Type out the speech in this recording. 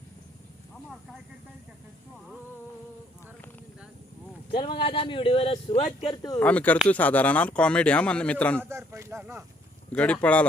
चल मग आता आम्ही व्हिडिओला सुरुवात करतो. आम्ही करतो साधारण कॉमेडी हा मित्रांनो. गडी पळाला.